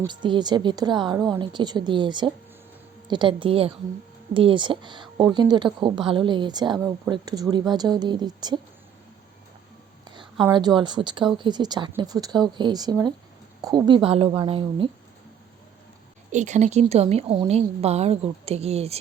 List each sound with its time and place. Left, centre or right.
0.0 s a woman's voice: centre
10.4 s a woman's voice: centre
16.3 s a woman's voice: right